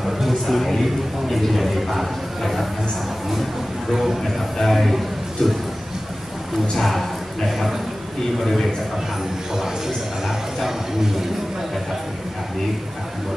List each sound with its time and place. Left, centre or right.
0.0 s a sound: centre
1.4 s speech: centre
3.9 s speech: centre
4.2 s speech: centre
6.7 s speech: centre